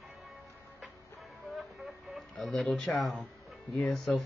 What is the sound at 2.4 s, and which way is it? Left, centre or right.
Speech, centre.